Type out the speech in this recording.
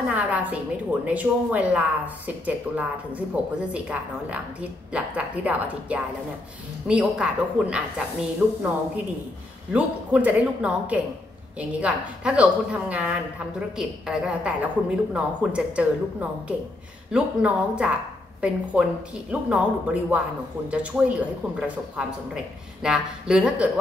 นาราศีมิถุนในช่วงเวลา 17 ตุลาถึง 16 พฤศจิกายนเนาะหลังจากที่ดาวอาทิตย์ย้ายแล้วเนี่ยมีโอกาสว่าคุณอาจจะมีลูกน้องที่ดีคุณจะได้ลูกน้องเก่งอย่างนี้ก่อนถ้าเกิดคุณทำงานทำธุรกิจอะไรก็แล้วแต่แล้วคุณมีลูกน้องคุณจะเจอลูกน้องเก่งลูกน้องจะเป็นคนที่ลูกน้องหรือบริวารของคุณจะช่วยเหลือให้คุณประสบความสำเร็จนะหรือถ้าเกิด